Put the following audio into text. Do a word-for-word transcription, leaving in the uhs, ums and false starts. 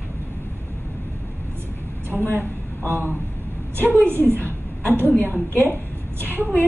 정말 어, 최고의 신사 아토미와 함께 최고의.